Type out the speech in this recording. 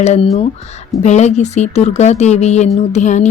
ಗಳನ್ನು ಬೆಳಗಿಸಿ ದುರ್ಗಾದೇವಿಯನ್ನು.